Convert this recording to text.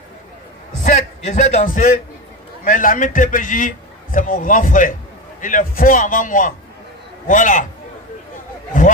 Certes, je sais danser, mais l'ami TPJ, c'est mon grand frère. Il est fort avant moi. Voilà.